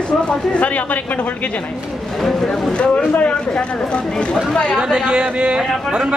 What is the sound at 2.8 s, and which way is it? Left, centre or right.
Speech, left.